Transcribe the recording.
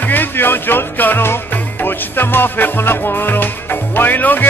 Gidiyo cotkaro, boçi te mafê xwe nexwaro. Waylo.